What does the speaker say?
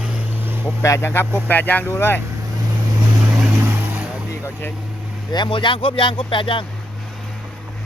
ครบแปดยังครับครบแปดยังดูด้วย พี่เขาเช็คเดี๋ยวหมดยังครบยังครบแปดยัง